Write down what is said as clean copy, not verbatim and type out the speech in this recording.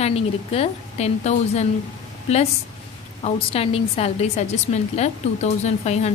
இருக்குது 10,000 plus outstanding salaries அட்ஜஸ்ட்மெண்ட்டில் 2,500.